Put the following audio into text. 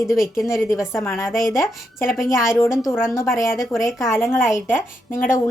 ഇത് വെക്കുന്നൊരു ദിവസമാണ്. അതായത് ചിലപ്പോൾ ആരോടും തുറന്നു പറയാതെ കുറേ കാലങ്ങളായിട്ട് നിങ്ങളുടെ